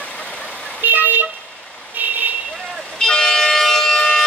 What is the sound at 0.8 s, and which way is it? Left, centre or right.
Vehicle, right.